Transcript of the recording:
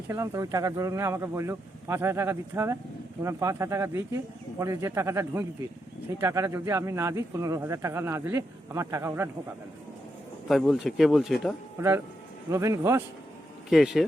ছিলাম তো ওই টাকার দরুন আমাকে বললো 5,000 টাকা দিতে হবে। বললাম 5,000 টাকা দিয়েছি, পরে যে টাকাটা ঢুকবে সেই টাকাটা যদি আমি না দিই, 15,000 টাকা না দিলে আমার টাকা ওরা ঢোকাবে না। তাই বলছে? কে বলছে এটা? ওটা রবীন ঘোষ। কে সে?